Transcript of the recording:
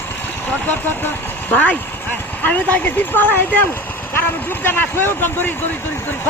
ধর ধর ধর ধর। ভাই, আমি তাকে পালাই দেও। কারণ আমি ডুব দে মাছ হয়ে উঠলাম, ধরি ধরি ধরি ধরি।